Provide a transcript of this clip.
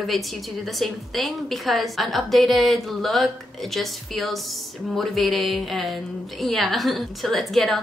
Motivates you to do the same thing, because an updated look just feels motivating and yeah. So let's get on.